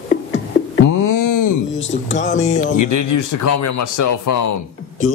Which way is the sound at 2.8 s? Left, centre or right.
Left.